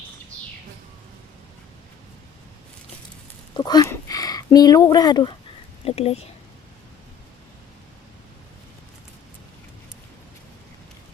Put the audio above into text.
ทุกคน มีลูกด้วยค่ะดู เล็กๆ